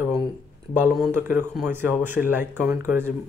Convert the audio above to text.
এবং ভালো মন্দ কীরকম হয়েছে অবশ্যই লাইক কমেন্ট করে।